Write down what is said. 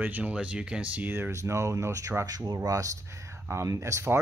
Original, as you can see, there is no structural rust. As far